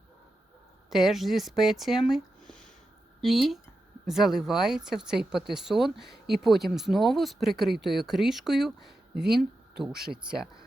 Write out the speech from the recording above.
Теж зі спеціями. І заливається в цей патисон, і потім знову з прикритою кришкою він тушиться.